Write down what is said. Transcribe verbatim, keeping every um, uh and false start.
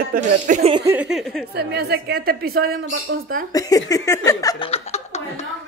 Se me hace que este episodio nos va a costar. Yo creo.